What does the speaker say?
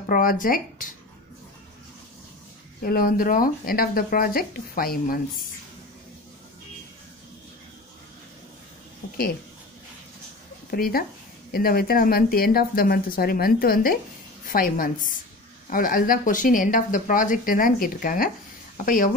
Project எவ்வளோ வந்துடும்? End of the project 5 months. Okay, புரியுதா? இந்த எத்தனை month, end of the month, sorry, month வந்து 5 months. அவ்வளோ. அதுதான் question, end of the project தான் கேட்டிருக்காங்க. அப்போ எவ்வளோ?